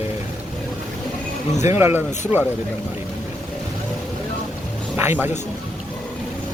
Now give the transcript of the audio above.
인생을 알려면 술을 알아야 된다는 말이 있는데 많이 마셨습니다.